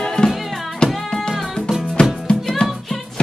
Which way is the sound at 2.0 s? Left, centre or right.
Left.